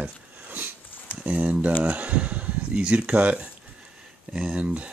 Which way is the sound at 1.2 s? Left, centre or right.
Right.